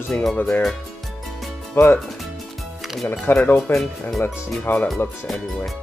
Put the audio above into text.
Over there, but I'm gonna cut it open and let's see how that looks anyway.